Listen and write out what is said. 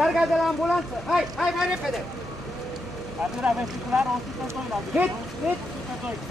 Targa de la ambulanță! Hai, hai mai repede! Artera ventriculară 102 la Cât? Cât? 102.